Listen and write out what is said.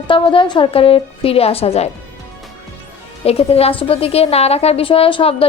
তত্ত্বাবধায়ক সরকারের ফিরে আসা যায়। এক্ষেত্রে রাষ্ট্রপতিকে না রাখার বিষয়ে সব দল।